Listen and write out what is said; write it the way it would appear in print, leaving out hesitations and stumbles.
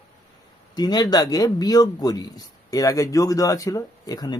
তিনের দাগে বিয়োগ করি, এর আগে যোগ দেওয়া ছিল, এখানে।